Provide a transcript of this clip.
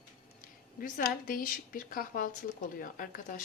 Güzel, değişik bir kahvaltılık oluyor arkadaşlar.